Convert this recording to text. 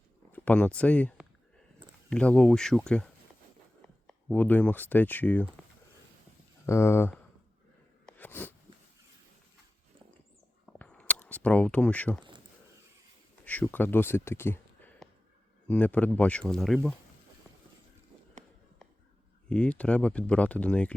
Панацеї для лову щуки в водоймах з течією. Справа в тому, що щука досить таки непередбачувана риба, і треба підбирати до неї.